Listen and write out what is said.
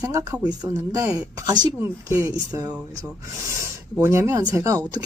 생각하고 있었는데 다시 본 게 있어요. 그래서 뭐냐면 제가 어떻게